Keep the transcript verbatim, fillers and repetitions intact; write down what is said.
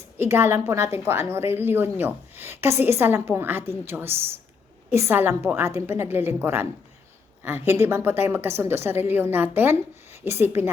Igalang po natin kung anong reliyon nyo. Kasi isa lang po ang ating Diyos. Isa lang po ang ating pinaglilingkuran. Ah, hindi man po tayo magkasundo sa reliyon natin, isipin.